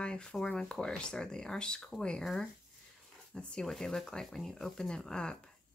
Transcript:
4 1/4, so they are square. Let's see what they look like when you open them up.